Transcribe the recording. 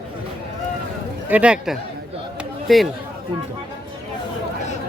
এটা একটা, তিন। তিনটা।